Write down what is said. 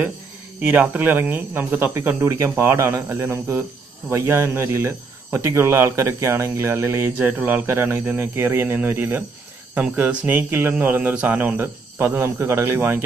ഈ രാത്രിയിലിറങ്ങി നമുക്ക് തപ്പി കണ്ടുപിടിക്കാൻ പാടാണ്, അല്ലെങ്കിൽ നമുക്ക് വയ്യ എന്ന രീതിയിൽ ഒറ്റയ്ക്കുള്ള ആൾക്കാരൊക്കെ ആണെങ്കിൽ, അല്ലെങ്കിൽ ഏജ് ആയിട്ടുള്ള ആൾക്കാരാണ് ഇതിനെ കെയർ ചെയ്യുന്നതെന്ന രീതിയിൽ നമുക്ക് സ്നേക്ക് കില്ലർ എന്ന് പറയുന്നൊരു സാധനമുണ്ട്. അപ്പോൾ അത് നമുക്ക് കടകളിൽ വാങ്ങിക്കാൻ.